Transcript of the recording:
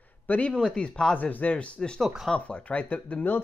But even with these positives, there's still conflict, right? The